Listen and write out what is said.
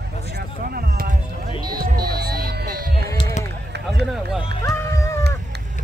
I was gonna what?